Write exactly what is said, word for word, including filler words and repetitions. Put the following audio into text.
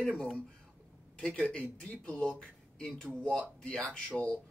Minimum, take a, a deep look into what the actual